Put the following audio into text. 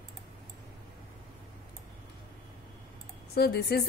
So this is